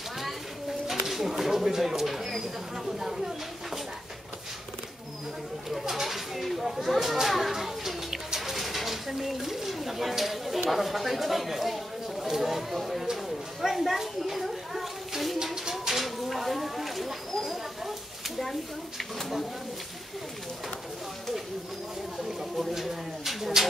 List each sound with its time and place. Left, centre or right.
0.8 s a sound: centre
1.4 s speech: centre
5.7 s a sound: centre
10.7 s speech: centre
15.4 s bird: centre
18.4 s speech: centre
22.6 s speech: centre